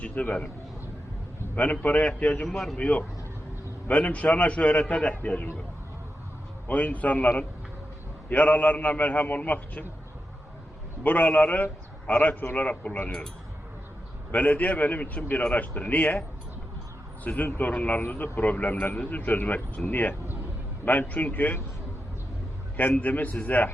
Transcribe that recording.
Benim. Benim paraya ihtiyacım var mı? Yok. Benim şana şöhrete de ihtiyacım yok. O insanların yaralarına merhem olmak için buraları araç olarak kullanıyoruz. Belediye benim için bir araçtır. Niye? Sizin sorunlarınızı, problemlerinizi çözmek için. Niye? Ben çünkü kendimi size